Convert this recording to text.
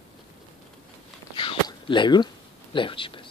Leül? Leül, Csipesz.